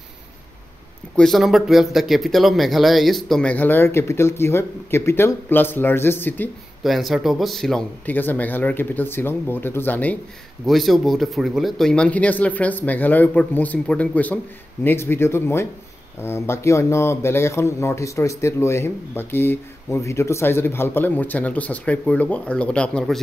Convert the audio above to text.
Question number 12, the capital of Meghalaya is? তো মেঘালয়ৰ capital কি হয়? Capital plus largest city. তো এনচাৰটো হ'ব শ্বিলং, ঠিক আছে। মেঘালয়ৰ কেপিটেল শ্বিলং, বহুতেতো জানেই, গৈছেও বহুতে ফুৰিবলৈ। তো ইমানখিনি আছিলে ফ্ৰেণ্ডছ মেঘালয়ৰ ওপৰত most important question. Next ভিডিঅ'টোত মই বাকী অন্য বেলেগ এখন নৰ্থ ইষ্টৰ ষ্টেট লৈ আহিম। বাকী মোৰ ভিডিঅ'টো চাই যদি ভাল পালে মোৰ চেনেলটো ছাবস্ক্ৰাইব কৰি ল'ব আৰু লগতে আপোনালোকৰ।